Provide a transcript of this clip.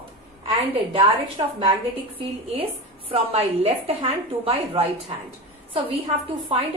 And the direction of magnetic field is from my left hand to my right hand. So we have to find